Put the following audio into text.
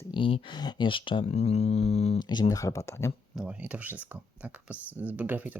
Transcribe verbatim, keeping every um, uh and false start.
I jeszcze mm, zimna herbata, nie? No właśnie, i to wszystko, tak? Bo z, z grafitów.